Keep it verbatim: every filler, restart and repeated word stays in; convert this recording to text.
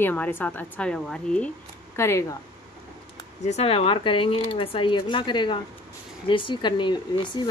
हमारे साथ अच्छा व्यवहार ही करेगा। जैसा व्यवहार करेंगे वैसा ही अगला करेगा, जैसी करनी वैसी।